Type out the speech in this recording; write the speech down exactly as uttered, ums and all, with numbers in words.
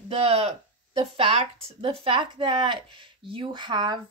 The, the fact, the fact that you have